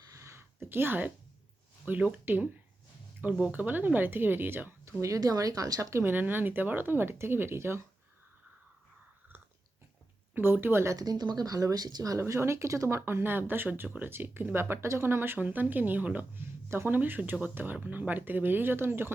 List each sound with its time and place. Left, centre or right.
0.1 s a sound: right
0.3 s a sound: right
1.8 s speech: right
3.5 s speech: right
4.9 s speech: right
6.0 s speech: right
10.3 s speech: right
10.9 s speech: right
12.2 s speech: right
16.6 s speech: right